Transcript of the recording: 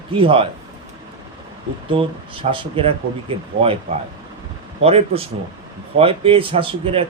কি হয়? উত্তর, শাসকেরা কবিকে ভয় পায়। পরের প্রশ্ন, ভয় পেয়ে শাসকেরা